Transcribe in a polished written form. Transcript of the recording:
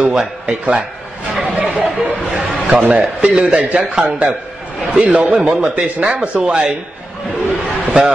ួរហើយអីខ្លះគាត់ណែតិចលឺតែអញ្ចឹងខឹងទៅទីលោកមិនមុនមកទេសនាមកសួរឯង។ បើ។